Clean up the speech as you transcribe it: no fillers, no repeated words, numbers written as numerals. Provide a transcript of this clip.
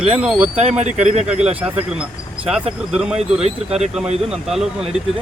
ಏನು ಒತ್ತಾಯ ಮಾಡಿ ಕರಿಬೇಕಾಗಿಲ್ಲ ಶಾಸಕರನ್ನ. ಶಾಸಕರ ಧರ್ಮ ಇದು, ರೈತರ ಕಾರ್ಯಕ್ರಮ ಇದು, ನನ್ನ ತಾಲೂಕಿನಲ್ಲಿ ನಡೀತಿದೆ.